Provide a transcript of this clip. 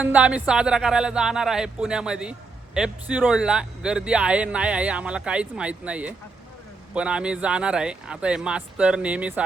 आनंद आम्ही साजरा करायला जाणार आहे पुण्यामध्ये FC रोडला. गर्दी आहे नाही आहे आम्हाला काहीच माहित नाहीये, पण आम्ही जाणार आहे. आता हे मास्तर नेहमी.